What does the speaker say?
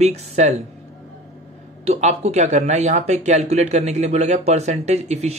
Big cell. तो आपको क्या करना है, यहाँ पे कैलकुलेट करने के लिए बोला गया परसेंटेज।